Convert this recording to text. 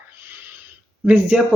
Везде.